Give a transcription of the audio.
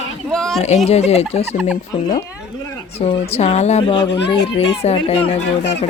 Enjoy చేయొచ్చు swimming పూల్లో. So చాలా బాగుంది రీసార్ట్ అయినా కూడా అక్కడ.